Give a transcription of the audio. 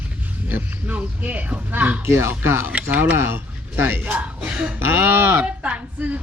ครับ น้องแก้ว น้องแก้วก้าวสาวลาวใต้ ปาด ตั้งชื่อ